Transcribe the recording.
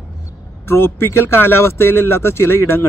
Tropical കാലാവസ്ഥയിലില്ലാത്ത ചില ഇടങ്ങളിൽ.